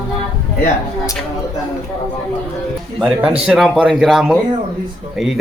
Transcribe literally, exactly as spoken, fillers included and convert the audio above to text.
అయ్యా, మరి పెంటశ్రీరాంపురం గ్రామం. ఈ.